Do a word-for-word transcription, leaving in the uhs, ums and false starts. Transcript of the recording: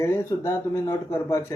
केळी सुद्दां तुमी नोट करपाक.